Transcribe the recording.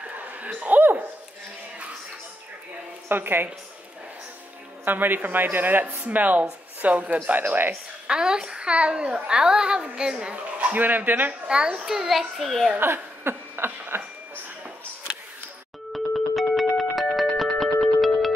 Oh! Okay. I'm ready for my dinner. That smells so good, by the way. I will have dinner. You want to have dinner? I'll do that to you.